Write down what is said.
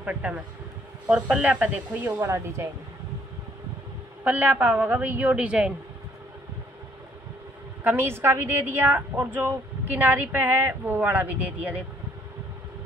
दुपट्टा में। और पल्ला पे देखो यो वाला डिजाइन है, पल्ला पे आवेगा भाई यो डिजाइन। कमीज का भी दे दिया और जो किनारी पे है वो वाला भी दे दिया। देखो।